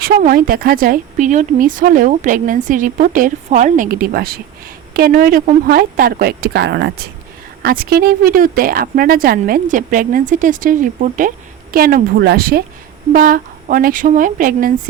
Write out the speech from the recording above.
সময় দেখা যায় পিরিয়ড মিস হলেও প্রেগন্যান্সি রিপোর্টের ফল নেগেটিভ আসে। কেন এরকম হয় তার কয়েকটি কারণ আছে। আজকের এই ভিডিওতে আপনারা জানবেন যে প্রেগন্যান্সি টেস্টের রিপোর্টে কেন ভুল আসে বা অনেক সময় প্রেগন্যান্সি।